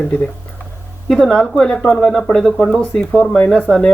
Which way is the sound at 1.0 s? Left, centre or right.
Centre.